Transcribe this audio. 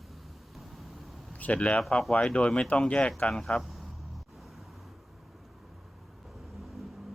เสร็จแล้วพักไว้โดยไม่ต้องแยกกันครับ